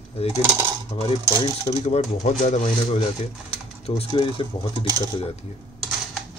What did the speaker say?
लेकिन हमारे पॉइंट्स कभी कभार बहुत ज़्यादा माइनस हो जाते हैं, तो उसकी वजह से बहुत ही दिक्कत हो जाती है।